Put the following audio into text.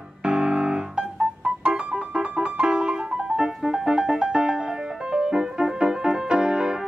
(no speech)